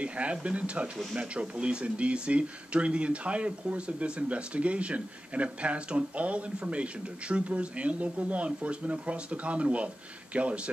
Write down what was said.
Have been in touch with Metro Police in D.C. during the entire course of this investigation and have passed on all information to troopers and local law enforcement across the Commonwealth. Geller said.